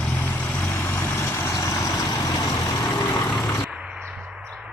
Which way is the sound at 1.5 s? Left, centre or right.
Left.